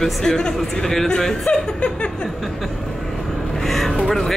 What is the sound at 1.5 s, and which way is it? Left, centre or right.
Speech, left.